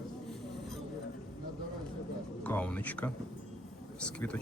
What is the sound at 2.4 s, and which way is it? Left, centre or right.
Speech, centre.